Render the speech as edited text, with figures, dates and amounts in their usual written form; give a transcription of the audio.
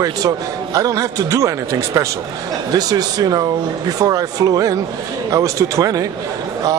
Weight, so I don't have to do anything special. This is, you know, before I flew in, I was 220.